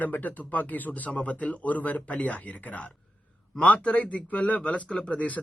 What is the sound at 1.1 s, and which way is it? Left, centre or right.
A man's voice, left.